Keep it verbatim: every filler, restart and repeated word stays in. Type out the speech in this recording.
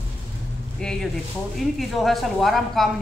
ये जो देखो इनकी जो है सलवारा में काम।